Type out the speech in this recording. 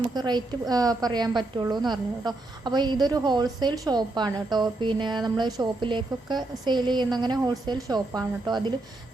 നമുക്ക് റേറ്റ് പറയാൻ പറ്റുള്ളൂ എന്ന് പറഞ്ഞു കേട്ടോ. അപ്പോൾ ഇതൊരു ഹോൾസെയിൽ ഷോപ്പാണ് കേട്ടോ. പിന്നെ നമ്മൾ ഷോപ്പിലേക്കൊക്കെ സെയിൽ ചെയ്യുന്ന അങ്ങനെ ഹോൾസെയിൽ ഷോപ്പാണ് കേട്ടോ. അതിൽ.